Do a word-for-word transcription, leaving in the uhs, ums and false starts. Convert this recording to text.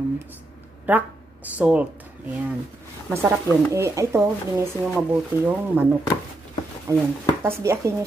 Rock salt. Ayan. Masarap yun. Eh, ito, linisin nyo mabuti yung manok. Ayan. Tapos biakin nyo.